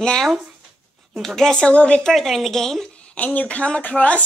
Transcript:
Now, you progress a little bit further in the game, and you come across